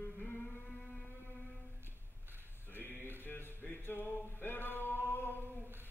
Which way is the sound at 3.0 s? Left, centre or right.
Right.